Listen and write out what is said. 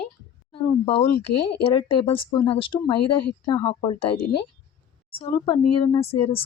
ನಾನು ಒಂದು ಬೌಲ್ಗೆ 2 ಟೇಬಲ್ ಸ್ಪೂನ್ ಆಗೋಷ್ಟು ಮೈದಾ ಹಿಟ್ಟನ್ನ ಹಾಕ್ಕೊಳ್ತಾ ಇದ್ದೀನಿ. ಸ್ವಲ್ಪ ನೀರನ್ನು.